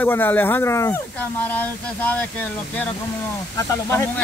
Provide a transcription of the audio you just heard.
Alejandro. Camarada, usted sabe que lo quiero como hasta lo más.